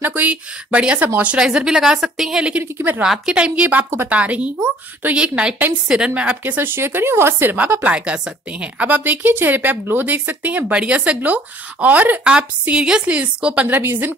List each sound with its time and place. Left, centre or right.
0.0 s a woman's voice: right; by 2.4 s centre
2.6 s a woman's voice: right
3.0 s a woman's voice: centre
6.4 s speech: right
7.5 s a woman's voice: right
13.7 s a woman's voice: right